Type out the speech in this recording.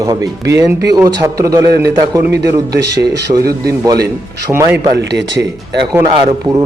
হবে। বিএনপি ও ছাত্রদলের নেতাকর্মীদের উদ্দেশ্যে শহীদুদ্দিন বলেন, সময় পাল্টেছে, এখন আর পুরনো।